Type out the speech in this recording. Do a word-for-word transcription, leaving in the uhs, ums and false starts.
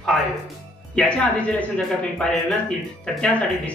five. याच्या आधीचे lesson जर का तुम्ही पाहिलेले नसतील तर त्यासाठी.